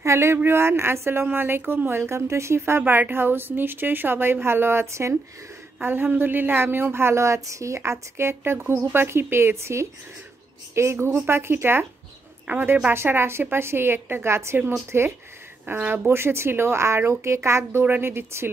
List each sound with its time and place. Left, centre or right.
0.0 s a woman's voice: right
5.8 s a woman's voice: right
15.6 s a woman's voice: right
16.1 s speech: right
17.8 s a woman's voice: right